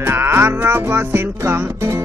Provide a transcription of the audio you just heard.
Araba sin kam.